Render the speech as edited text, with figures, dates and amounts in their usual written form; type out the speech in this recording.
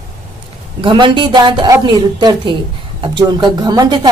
घमंडी दांत अब निरुत्तर थे। अब जो उनका घमंड था।